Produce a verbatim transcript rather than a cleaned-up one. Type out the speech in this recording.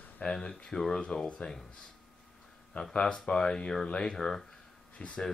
And it cures all things. Now, passed by a year later, she says,